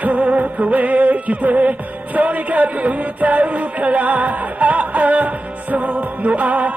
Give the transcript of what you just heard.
ここへ来てとにかく歌うから、ああその。